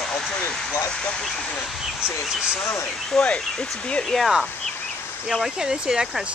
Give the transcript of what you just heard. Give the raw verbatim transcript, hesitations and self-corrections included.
Alternative life couples are gonna say it's a sign. Boy, it's beautiful. Yeah. Yeah, why can't they say that kind of